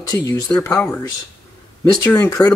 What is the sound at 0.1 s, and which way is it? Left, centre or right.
Speech, centre.